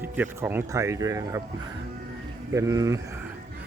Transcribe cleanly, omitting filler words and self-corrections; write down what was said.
ที่ 7 ของไทยด้วยนะครับ เป็น